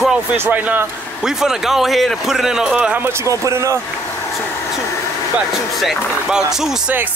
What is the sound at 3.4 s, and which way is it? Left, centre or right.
Speech, right.